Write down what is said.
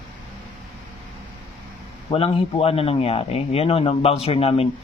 Walang hipuan na nangyari. Yan o, ng bouncer namin.